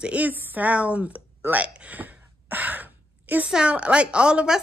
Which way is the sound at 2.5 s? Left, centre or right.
Right.